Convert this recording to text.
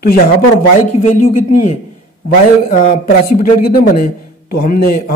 तो यहाँ पर y की वैल्यू कितनी है, y precipitate कितने बने, तो हम